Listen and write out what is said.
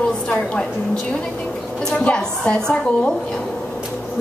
We'll start, what, in June, I think, is our goal? Yes, that's our goal. Yeah.